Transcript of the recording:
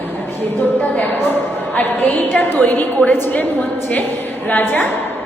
ভেতরটা দেখো, আর এইটা তৈরি করেছিলেন হচ্ছে রাজা।